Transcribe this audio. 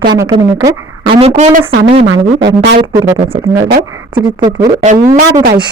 ക്കാനൊക്കെ നിങ്ങൾക്ക് അനുകൂല സമയമാണ് ഈ 2025. നിങ്ങളുടെ ജീവിതത്തിൽ എല്ലാവിധ